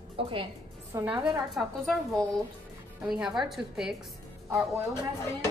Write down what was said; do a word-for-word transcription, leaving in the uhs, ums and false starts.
Okay, so now that our tacos are rolled and we have our toothpicks, our oil has been